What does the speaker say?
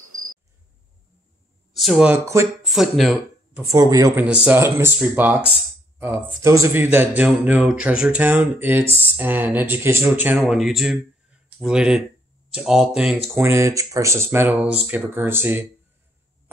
So a quick footnote before we open this mystery box. For those of you that don't know Treasure Town, it's an educational channel on YouTube related to all things coinage, precious metals, paper currency.